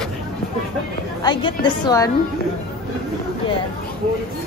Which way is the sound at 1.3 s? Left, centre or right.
Centre.